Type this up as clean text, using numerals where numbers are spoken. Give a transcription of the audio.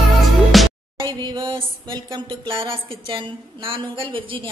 Hi viewers, welcome to Clara's kitchen. நான் உங்கள் Virginia.